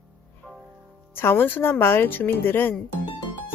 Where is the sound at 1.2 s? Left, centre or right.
Left.